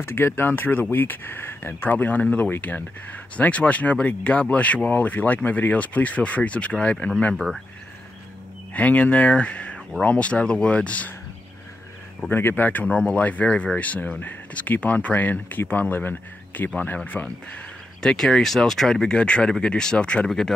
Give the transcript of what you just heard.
To get done through the week and probably on into the weekend. So thanks for watching, everybody. God bless you all. If you like my videos, please feel free to subscribe. And remember, hang in there. We're almost out of the woods. We're going to get back to a normal life very, very soon. Just keep on praying, keep on living, keep on having fun. Take care of yourselves. Try to be good. Try to be good yourself. Try to be good to